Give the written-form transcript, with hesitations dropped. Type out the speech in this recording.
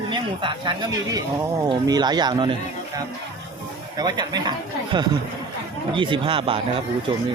เมี่ยงหมูสามชั้นก็มีพี่ อ๋อมีหลายอย่างเนาะเนี่ย ครับ แต่ว่าจัดไม่ทัน 25 บาทนะครับคุณผู้ชมนี่